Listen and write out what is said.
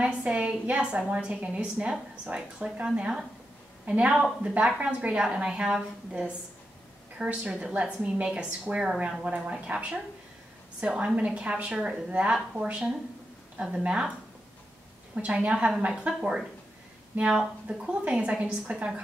I say, yes, I want to take a new snip, so I click on that. And now the background's grayed out and I have this cursor that lets me make a square around what I want to capture. So I'm going to capture that portion of the map, which I now have in my clipboard. Now, the cool thing is I can just click on